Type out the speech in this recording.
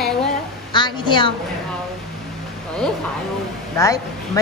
Ai đi theo? Đấy.